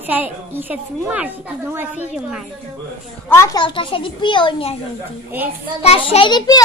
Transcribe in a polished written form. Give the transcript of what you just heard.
Isso é filmagem e não é filmagem. Ó, aqui ela tá cheia de piolho, minha gente. Tá cheia de piolho.